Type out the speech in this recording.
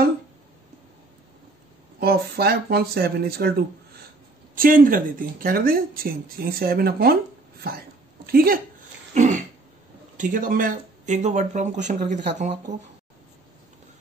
Of 5/7 equal to, change कर देते हैं, क्या कर देते हैं चेंज, यही 7/5। ठीक है, ठीक है। तो मैं एक दो word problem question करके दिखाता हूं आपको।